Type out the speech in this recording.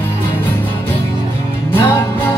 Not.